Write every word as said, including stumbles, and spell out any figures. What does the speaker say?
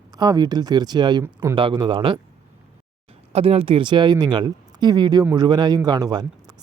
ആ വീട്ടിൽ തീർച്ചയായും ഉണ്ടാകുന്നതാണ്. അതിനാൽ തീർച്ചയായും നിങ്ങൾ ഈ വീഡിയോ മുഴുവനായും കാണുവാൻ.